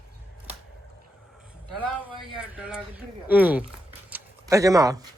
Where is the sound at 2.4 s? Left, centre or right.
Centre.